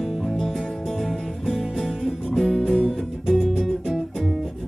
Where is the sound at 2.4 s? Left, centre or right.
Centre.